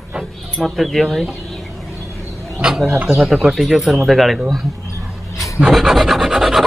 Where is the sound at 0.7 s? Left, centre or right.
Centre.